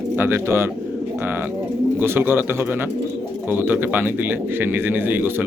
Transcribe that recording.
তাদের তো আর গোসল করাতে হবে না। কবুতরকে পানি দিলে সে নিজে নিজেই গোসল।